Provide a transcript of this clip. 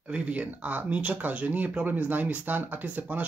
Vivien, a Mića kaže, nije problem iznajmi stan, a ti se ponašaj.